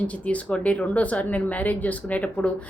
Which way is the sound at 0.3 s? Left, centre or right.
Left.